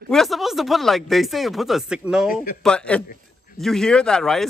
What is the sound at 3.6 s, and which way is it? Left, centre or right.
Speech, centre.